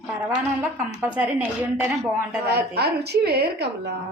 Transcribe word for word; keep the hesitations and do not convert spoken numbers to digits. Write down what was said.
పరవానంలో compulsory నెయ్యి ఉంటేనే బాగుంటది. ఆ రుచి వేరు కమలా.